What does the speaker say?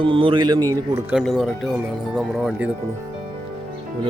300 kilo മീൻ കൊടുക്കാണ്ടെന്ന് പറഞ്ഞിട്ട് വന്നാണ്. നമ്മുടെ വണ്ടി നിൽക്കണു.